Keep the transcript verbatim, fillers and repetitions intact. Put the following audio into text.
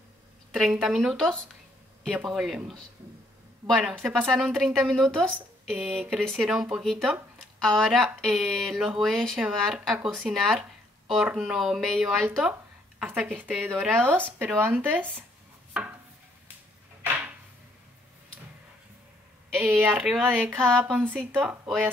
treinta minutos y después volvemos. Bueno, se pasaron treinta minutos, eh, crecieron un poquito. Ahora eh, los voy a llevar a cocinar horno medio alto hasta que esté dorados, pero antes eh, arriba de cada pancito voy a